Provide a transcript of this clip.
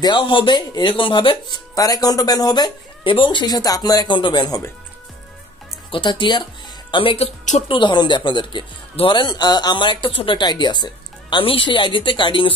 দেওয়া হবে এরকম ভাবে, তার অ্যাকাউন্টও ব্যান হবে এবং সেই সাথে আপনার অ্যাকাউন্টও ব্যান হবে। কথা ক্লিয়ার? আমি একটা ছোট্ট উদাহরণ দিই আপনাদেরকে। ধরেন আমার একটা ছোট একটা আইডি আছে, আমি সেই আইডিতে কার্ড ইউজ।